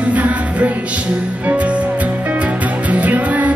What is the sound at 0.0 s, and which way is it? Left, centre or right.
Music, right.